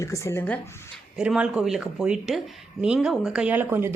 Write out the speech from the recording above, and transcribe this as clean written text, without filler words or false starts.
செல்லுங்க. பெருமாள் கோவிலுக்கு போயிட்டு நீங்கள் உங்கள் கையால் கொஞ்சம்.